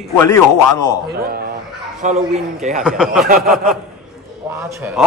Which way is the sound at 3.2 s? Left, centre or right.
Right.